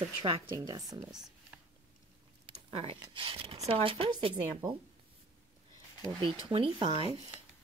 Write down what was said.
Subtracting decimals. All right, so our first example will be 25.